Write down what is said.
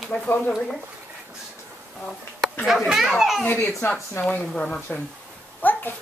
My phone's over here. Oh. Maybe it's not snowing in Bremerton. What?